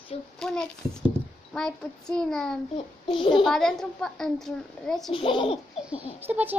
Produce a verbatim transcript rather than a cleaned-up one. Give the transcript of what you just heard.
Puneți mai puțină zăpadă într-un, într-un recipient și după aceea.